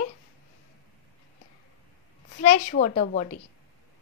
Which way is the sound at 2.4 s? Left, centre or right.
Centre.